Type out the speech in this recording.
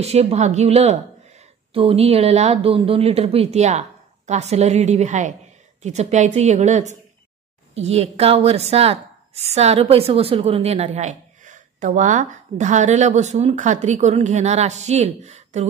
पैसे भागिवलं. दोन्ही येळला 2-2 litre पिळतीया. कासलं ready बी हाय. तिचं प्यायचं वेगळंच. एका वर्षात सारं पैसे वसूल करून देणार हाय. तवा धारला बसून खात्री करून घेणार असशील तर.